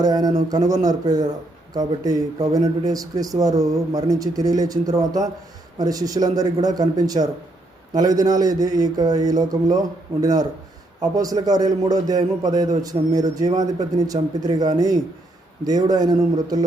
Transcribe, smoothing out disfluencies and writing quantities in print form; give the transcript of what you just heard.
ఆయనను కనుగొన్నారు ప్రియులారా. కాబట్టి ప్రభు అయినటువంటి యేసుక్రీస్తు వారు మరణించి తిరిగి లేచిన తర్వాత మరి శిష్యులందరికీ కూడా కనిపించారు. 40 దినాలు ఈ లోకంలో ఉండినారు. అపోస్తల కార్యాలు 3వ అధ్యాయము 15వ వచనం, మీరు జీవాధిపతిని చంపితిరి కానీ దేవుడు ఆయనను మృతుల్లో